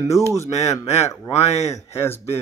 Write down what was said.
News, man, Matt Ryan has been